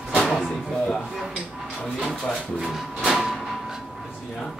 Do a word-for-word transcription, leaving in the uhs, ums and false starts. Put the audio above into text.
Somewhat safer lah. Okay. Only, but let's see ah.